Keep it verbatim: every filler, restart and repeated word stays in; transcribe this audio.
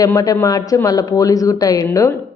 ఎమ్మటే మార్చి మళ్ళీ పోలీస్ గుట్ట అయ్యిండు.